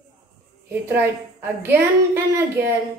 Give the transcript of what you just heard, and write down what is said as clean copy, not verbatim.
He tried again and again.